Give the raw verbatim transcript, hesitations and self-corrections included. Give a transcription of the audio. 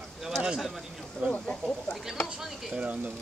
La batalla de Marignan. Está grabando.